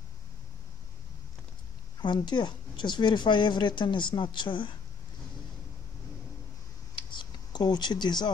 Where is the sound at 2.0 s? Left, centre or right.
Left.